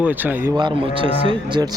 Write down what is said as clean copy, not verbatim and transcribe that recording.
వచ్చిన ఈ వారం వచ్చేసి.